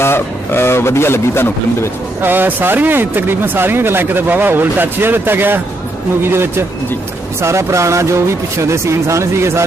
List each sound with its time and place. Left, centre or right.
0.0 s speech: left
2.2 s speech: right